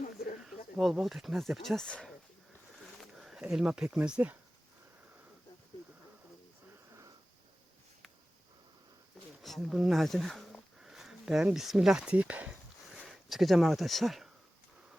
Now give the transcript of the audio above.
Bol bol pekmez yapacağız. Elma pekmezi. Şimdi bunun haricine ben Bismillah deyip çıkacağım arkadaşlar.